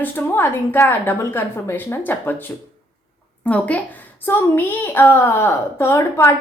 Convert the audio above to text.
అదృష్టము, అది ఇంకా డబుల్ కన్ఫర్మేషన్ అని చెప్పొచ్చు. ఓకే, సో మీ థర్డ్ పార్టీ.